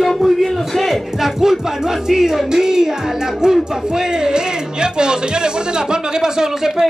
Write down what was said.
Yo muy bien lo sé, la culpa no ha sido mía, la culpa fue de él. Tiempo, señores, fuerte las palmas, ¿qué pasó? No se peguen.